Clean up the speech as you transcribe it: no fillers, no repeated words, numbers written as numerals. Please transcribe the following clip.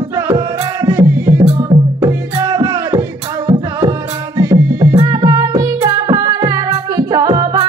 ଆଗୋ ନିଜ ଘରେ ରଖିଛ।